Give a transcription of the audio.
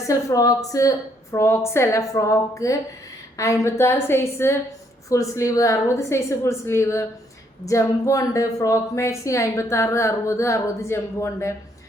Frocks, frocks അല്ല, frock 56 size full sleeve, 60 size full sleeve, jumbo ഉണ്ട്. Frock maxi 56, 60, 60 jumbo ഉണ്ട്.